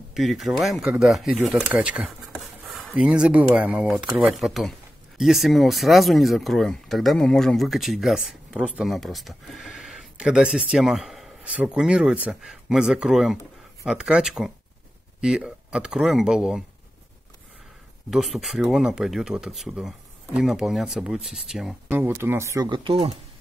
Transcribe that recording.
Перекрываем, когда идет откачка. И не забываем его открывать потом. Если мы его сразу не закроем, тогда мы можем выкачать газ просто-напросто. Когда система свакуумируется, мы закроем откачку и откроем баллон. Доступ фреона пойдет вот отсюда. И наполняться будет система. Ну вот у нас все готово.